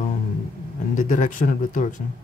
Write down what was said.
And the direction of the torques, no?